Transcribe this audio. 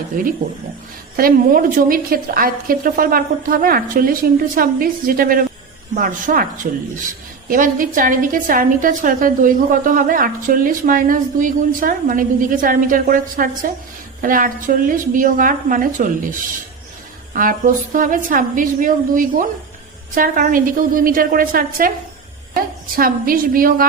তৈরি করব। তাহলে মোট জমির ক্ষেত্র আয়ত ক্ষেত্রফল বার করতে হবে 48 ইন্টু 26, যেটা বেরোবে 1248। এবার যদি চারিদিকে 4 মিটার ছাড়ে, তাহলে দৈর্ঘ্য কত হবে? 48 মাইনাস 2 গুণ 4, মানে দুদিকে 4 মিটার করে ছাড়ছে, তাহলে 48 বিয়োগ 8 মানে 40। আর প্রস্থ হবে 26 বিয়োগ 2 গুণ 4, কারণ এদিকেও 2 মিটার করে ছাড়ছে। 26 বিয়োগ।